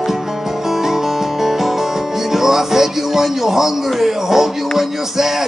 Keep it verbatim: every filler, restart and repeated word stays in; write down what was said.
You know I fed you when you're hungry, hold you when you're sad,